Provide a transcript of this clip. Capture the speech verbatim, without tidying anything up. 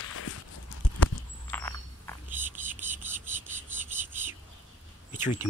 Icyo.